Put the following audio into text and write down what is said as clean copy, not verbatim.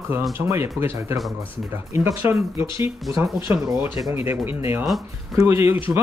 정말 예쁘게 잘 들어간 것 같습니다. 인덕션 역시 무상 옵션으로 제공이 되고 있네요. 그리고 이제 여기 주방